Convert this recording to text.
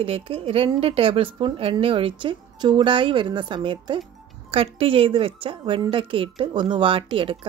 ഇതിലേക്ക് 2 table spoon എണ്ണ ഒഴിച്ച് ചൂടായി വരുന്ന സമയത്ത് കട്ട് ചെയ്ത് വെച്ച വെണ്ടയ്ക്കയിട്ട് ഒന്ന് വാട്ടിയെടുക്കാം.